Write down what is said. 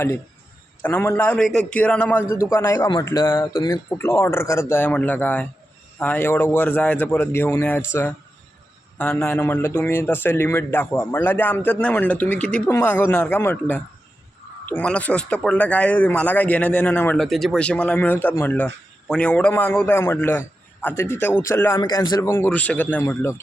आले. त्यांना म्हटलं, अरे, काय किराणा मालचं दुकान आहे का म्हटलं? तुम्ही कुठलं ऑर्डर करत आहे म्हटलं काय? हा, एवढं वर जायचं, परत घेऊन यायचं. हा, नाही ना म्हटलं, तुम्ही तसं लिमिट दाखवा. म्हटलं ते आमच्यात नाही म्हटलं, तुम्ही किती पण मागवणार का म्हटलं? तुम्हाला स्वस्त पडलं काय, मला काय घेणं देणं नाही म्हटलं, त्याचे पैसे मला मिळतात म्हटलं, पण एवढं मागवत आहे म्हटलं. आता तिथं उचललं, आम्ही कॅन्सल पण करू शकत नाही म्हटलं.